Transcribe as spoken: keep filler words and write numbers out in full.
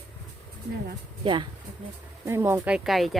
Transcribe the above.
นี่นะ จ้ะ ไม่มองไกลๆจ้ะ